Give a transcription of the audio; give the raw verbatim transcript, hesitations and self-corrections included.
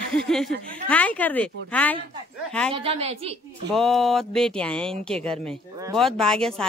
हाय कर दे, हाय हाय। बहुत बेटियां हैं इनके घर में, बहुत भाग्यशाली।